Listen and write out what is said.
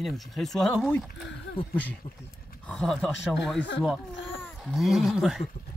نمی‌شی خیلی سوارا بوی. بشی. خدا شما این سوار.